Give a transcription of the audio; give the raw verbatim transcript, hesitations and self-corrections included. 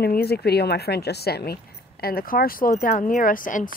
A music video my friend just sent me, and the car slowed down near us and